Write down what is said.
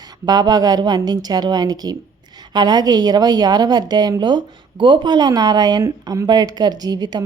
బాబాగారు అందించారు ఆయనకి. అలాగే 26వ అధ్యాయంలో గోపాల నారాయణ్ అంబేద్కర్ జీవితం.